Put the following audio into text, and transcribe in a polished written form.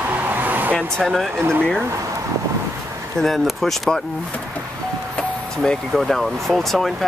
Antenna in the mirror, and then the push button to make it go down. Full towing package.